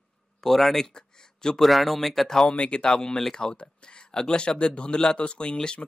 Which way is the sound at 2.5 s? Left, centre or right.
Left.